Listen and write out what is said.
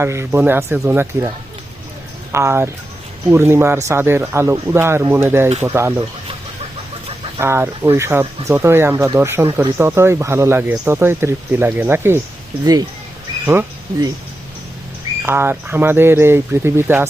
বনে আছে জোনাকিরা, আর পূর্ণিমার চাঁদের আলো উদার মনে দেয় কত আলো। আর ওই সব যতই আমরা দর্শন করি ততই ভালো লাগে, ততই তৃপ্তি লাগে, নাকি? জি। হুম। জি। আর আমাদের এই পৃথিবীতে।